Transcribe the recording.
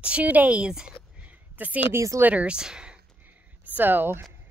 2 days to see these litters. So.